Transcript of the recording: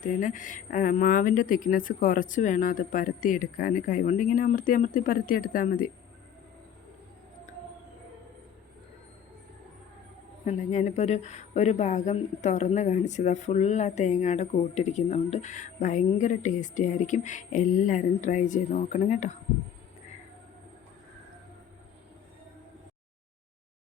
മാവിന്റെ തിക്നെസ് കുറച്ച് വേണം അത് പരത്തിയെടുക്കാൻ. കൈകൊണ്ട് ഇങ്ങനെ അമർത്തി അമർത്തി പരത്തിയെടുത്താൽ മതി. അല്ല, ഞാനിപ്പോൾ ഒരു ഭാഗം തുറന്ന് കാണിച്ചതാണ്. ഫുൾ ആ തേങ്ങയുടെ കൂട്ടിരിക്കുന്നതുകൊണ്ട് ഭയങ്കര ടേസ്റ്റി ആയിരിക്കും. എല്ലാവരും ട്രൈ ചെയ്ത് നോക്കണം കേട്ടോ.